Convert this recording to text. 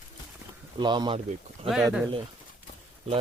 ಲಾ ಮಾಡಬೇಕು. ಅದಾದಮೇಲೆ.